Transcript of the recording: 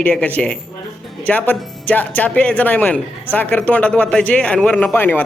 Idea कशी आहे? चहा प्यायचं नाही म्हण, साखर तोंडात वाटायची आणि वरनं पाणी.